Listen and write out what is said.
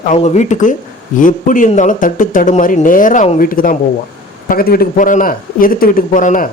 அவங்க வீட்டுக்கு எப்படி இருந்தாலும் தட்டு தடுமாறி நேராக அவங்க வீட்டுக்கு தான் போவான். பக்கத்து வீட்டுக்கு போகிறானா, எதிர்த்த வீட்டுக்கு போகிறானா?